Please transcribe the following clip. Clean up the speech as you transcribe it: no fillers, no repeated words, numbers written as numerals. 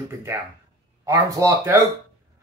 Drooping down. Arms locked out.